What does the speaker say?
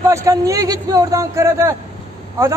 Başkan niye gitmiyor orada Ankara'da? Adam